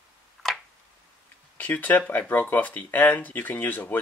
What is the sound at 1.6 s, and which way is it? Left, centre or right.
Speech, left.